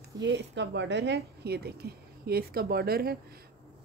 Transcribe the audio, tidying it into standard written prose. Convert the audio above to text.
ये इसका बॉर्डर है, ये देखें, ये इसका बॉर्डर है।